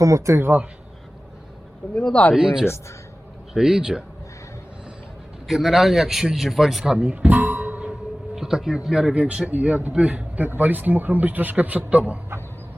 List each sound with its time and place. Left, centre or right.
0.0 s speech: right
2.3 s speech: centre
5.5 s a man's voice: centre
6.8 s speech: right
7.3 s music: right
8.4 s speech: centre
9.1 s speech: right
9.5 s speech: right